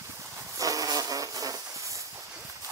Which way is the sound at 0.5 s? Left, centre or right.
Right.